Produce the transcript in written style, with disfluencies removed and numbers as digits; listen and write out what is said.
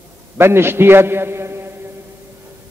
بنشتیت.